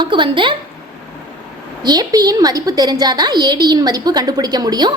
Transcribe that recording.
நமக்கு வந்து ஏபியின் மதிப்பு தெரிஞ்சாதான் ஏடியின் மதிப்பு கண்டுபிடிக்க முடியும்.